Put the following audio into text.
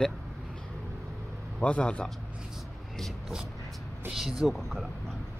わざわざ、静岡から。